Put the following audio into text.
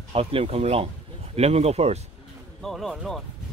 How's them come along? Let me go first. No.